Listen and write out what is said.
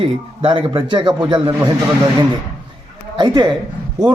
దానికి ప్రత్యేక పూజలు నిర్వహించడం జరిగింది. అయితే.